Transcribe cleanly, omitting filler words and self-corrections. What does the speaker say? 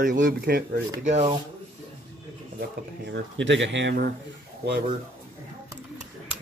Lubricant ready to go. I put the hammer. You take a hammer, lever.